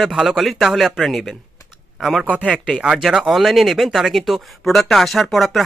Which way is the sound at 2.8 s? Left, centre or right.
Centre.